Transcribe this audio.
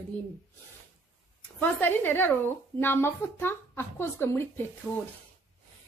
Vaseline rero ni amavuta akozwe muri peteroli.